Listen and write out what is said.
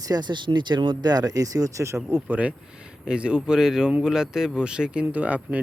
আছে নিচের মধ্যে আর এসি হচ্ছে সব উপরে। এই যে উপরের রুমগুলাতে বসে কিন্তু আপনি।